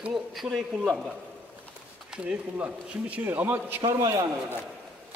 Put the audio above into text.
Şurayı kullan bak. Şurayı kullan. Şimdi çevir ama çıkarma ayağını oradan.